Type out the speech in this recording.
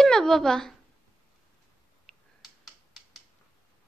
Mi baba?